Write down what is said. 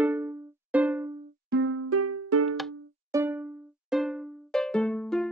(no speech)